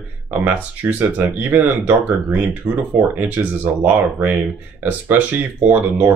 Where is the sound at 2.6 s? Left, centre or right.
Right.